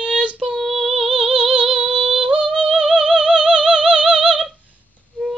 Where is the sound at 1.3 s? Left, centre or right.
Right.